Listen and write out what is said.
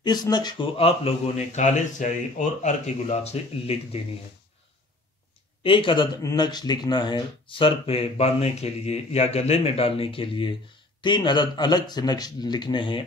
इस नक्श को आप लोगों ने काले स्याही और अर्क गुलाब से लिख देनी है। एक अदद नक्श लिखना है सर पे बांधने के लिए या गले में डालने के लिए। 3 अदद अलग से नक्श लिखने हैं।